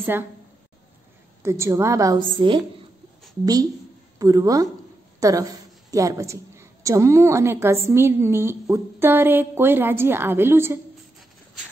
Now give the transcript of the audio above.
દિશા? તો જવાબ આવશે બી, પૂર્વ તરફ. ત્યાર પછી, જમ્મુ અને કાશ્મીરની ઉત્તરે કોઈ રાજ્ય આવેલું છે?